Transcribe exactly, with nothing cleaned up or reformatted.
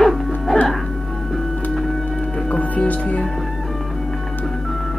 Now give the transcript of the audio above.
Bit confused here.